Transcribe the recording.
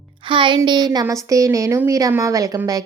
Hi అండి, నమస్తే. నేను మీరమ్మ. Welcome back.